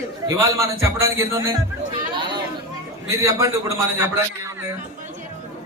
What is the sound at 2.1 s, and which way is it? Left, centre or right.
Chatter, centre.